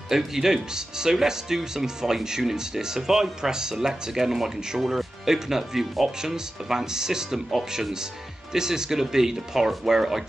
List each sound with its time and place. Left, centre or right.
0.1 s speech: centre
8.5 s speech: centre